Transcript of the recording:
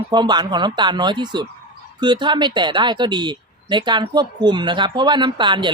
ความหวานของน้ำตาลน้อยที่สุด คือถ้าไม่แตะได้ก็ดีในการควบคุมนะครับ เพราะว่าน้ำตาลอย่า